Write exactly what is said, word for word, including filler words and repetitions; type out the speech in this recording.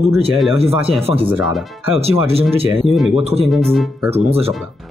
毒之前良心发现放弃自杀的，还有计划执行之前因为美国拖欠工资而主动自首的。